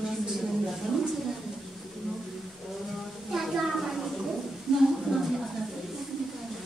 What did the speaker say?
Já dělám maminku. No, a.